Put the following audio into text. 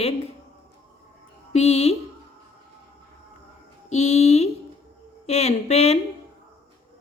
P E N, pen.